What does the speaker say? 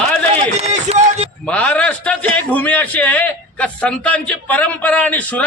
आजही महाराष्ट्राची एक भूमी अशी आहे का संतांची परंपरा आणि शुरा.